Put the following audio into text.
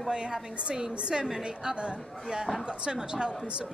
Away having seen so many other, and got so much help and support.